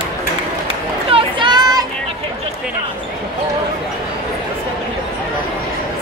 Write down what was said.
Let's go, Sky! Okay, just finish.